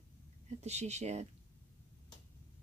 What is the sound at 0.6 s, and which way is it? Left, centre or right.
Speech, right.